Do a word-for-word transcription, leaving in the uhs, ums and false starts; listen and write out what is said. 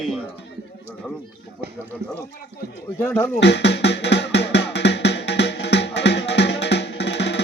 ওইখানে ঢালুন।